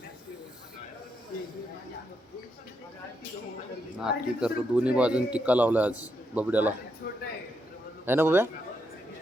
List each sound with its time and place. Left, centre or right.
4.0 s a man's voice: centre
7.0 s a sound: left
8.0 s a man's voice: centre